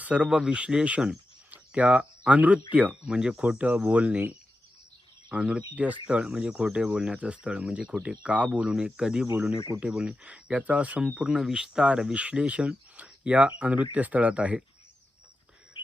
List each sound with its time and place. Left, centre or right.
0.0 s speech: right
5.3 s speech: right